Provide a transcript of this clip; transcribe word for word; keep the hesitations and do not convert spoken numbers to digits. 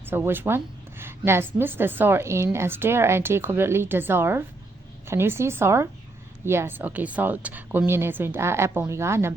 So which one? Next, mix the salt in and stir until completely dissolved. Can you see salt? Yes, okay, salt ကိုမြင်နေဆိုရင်ဒါအပုံလေးက။